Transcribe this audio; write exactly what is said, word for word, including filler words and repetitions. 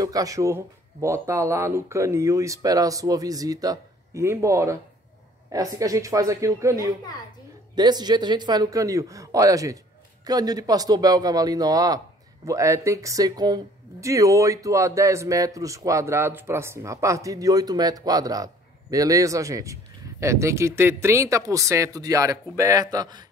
Cachorro, botar lá no canil e esperar a sua visita e ir embora. É assim que a gente faz aqui no canil. Verdade. Desse jeito a gente faz no canil. Olha, gente, canil de pastor belga Malinois é, tem que ser com de oito a dez metros quadrados para cima. A partir de oito metros quadrados. Beleza, gente? É, tem que ter trinta por cento de área coberta.